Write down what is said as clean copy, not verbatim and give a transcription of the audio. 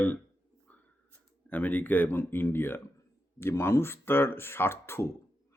America এবং India, যে মানুষ তার স্বার্থ।